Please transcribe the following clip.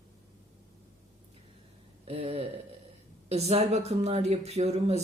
Özel bakımlar yapıyorum.